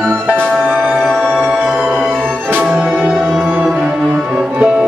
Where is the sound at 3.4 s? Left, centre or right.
Right.